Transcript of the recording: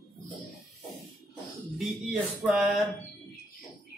DE square.